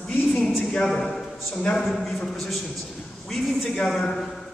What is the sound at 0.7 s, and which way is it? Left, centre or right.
A man's voice, centre.